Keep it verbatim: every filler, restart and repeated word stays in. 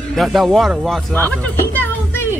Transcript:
That, that water washes off. Why would you eat that whole thing?